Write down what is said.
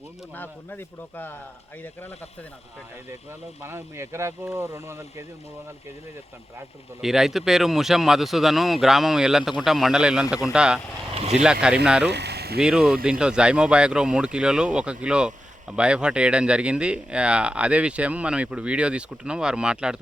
నాకున్నది ఇప్పుడు ఒక 5 ఎకరాలకు వస్తుంది నాకు పెంట. 5 ఎకరాలు మనం ఎకరాకు 200 కేజీలు 300 కేజీలే చెప్తాం ట్రాక్టర్. ఈ రైతు పేరు ముషం మధుసూదను, గ్రామం ఇల్లంతకుంట, మండలం ఇల్లంతకుంట, జిల్లా కరీంనగర్. వీరు దీంట్లో జైమో బయోగ్రో 3 కిలోలు, 1 కిలో బయోఫాట్ వేయడం జరిగింది. అదే విషయం మనం ఇప్పుడు వీడియో తీసుకుంటున్నాం. వారు మాట్లాడుతున్నారు.